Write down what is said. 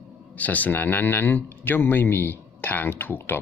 ศาสนานั้นๆ ย่อมไม่มีทางถูกต่อ